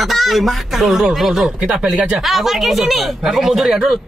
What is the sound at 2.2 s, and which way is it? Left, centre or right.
Speech, centre.